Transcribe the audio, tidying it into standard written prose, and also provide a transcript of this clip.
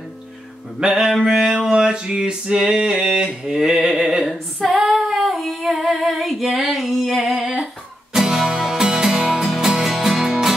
Remembering what you said. Say yeah, yeah, yeah.